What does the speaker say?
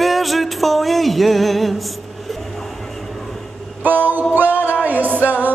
Wierzy twoje jest. Poukładaj je sam.